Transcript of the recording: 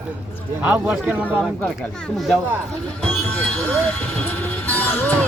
How বয়স্কের মানুষ আমি করে খেলে তুমি যাও।